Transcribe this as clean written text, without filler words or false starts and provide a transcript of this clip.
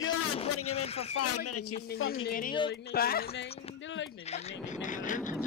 You're putting him in for 5 minutes, you fucking idiot!